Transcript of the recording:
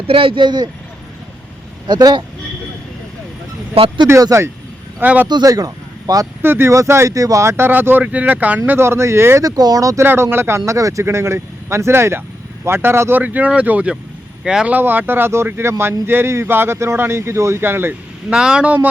എത്ര ആഴ്ച ഇത്? എത്ര? 10 ദിവസമായി. 10 ദിവസമായിക്കണോ? 10 ദിവസമായിട്ട് വാട്ടർ അതോറിറ്റിയുടെ കണ്ണ് തുറന്ന് ഏത് കോണത്തിലാണോ നിങ്ങളെ കണ്ണൊക്കെ വെച്ചിക്കണ നിങ്ങൾ? മനസ്സിലായില്ല. വാട്ടർ അതോറിറ്റിയോടുള്ള ചോദ്യം, കേരള വാട്ടർ അതോറിറ്റിയുടെ മഞ്ചേരി വിഭാഗത്തിനോടാണ് എനിക്ക് ചോദിക്കാനുള്ളത്. നാണോ?